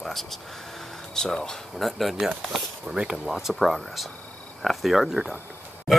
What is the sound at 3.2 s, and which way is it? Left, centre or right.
Speech, centre.